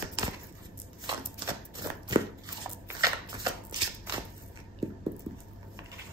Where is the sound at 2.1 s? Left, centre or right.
Centre.